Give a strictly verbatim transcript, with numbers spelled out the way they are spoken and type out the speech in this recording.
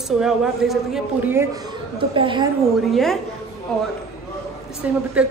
सोया हुआ, आप देख सकते हैं पूरी दोपहर हो रही है और इस टाइम अभी तक।